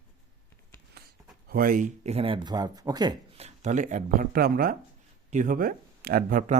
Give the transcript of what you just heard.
Why এখানে adverb. ওকে, তাহলে অ্যাডভার্বটা আমরা কীভাবে, অ্যাডভার্বটা।